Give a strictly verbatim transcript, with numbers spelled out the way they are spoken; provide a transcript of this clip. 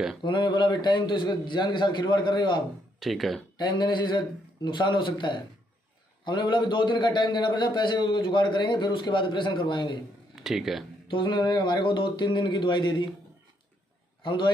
तो उन्होंने बोला भाई टाइम तो इसको जान के साथ खिलवाड़ कर रहे हो आप, ठीक है, टाइम देने से इसका नुकसान हो सकता है। हमने बोला भाई दो दिन का टाइम देना पड़ेगा, पैसे जुगाड़ करेंगे फिर उसके बाद ऑपरेशन करवाएंगे। ठीक है। तो उसने हमारे को दो तीन दिन की दवाई दे दी। हम दवाई।